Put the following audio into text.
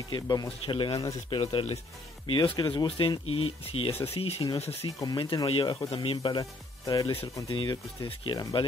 Que vamos a echarle ganas, espero traerles videos que les gusten y si es así, si no es así, coméntenlo ahí abajo también para traerles el contenido que ustedes quieran, ¿vale?